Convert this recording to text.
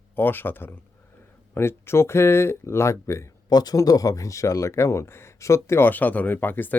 অসাধারণ, মানে চোখে লাগবে, পছন্দ হবে ইনশাআল্লাহ। কেমন, সত্যি অসাধারণ এই পাকিস্তানি।